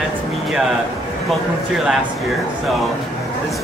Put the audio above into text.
We both moved here last year, so this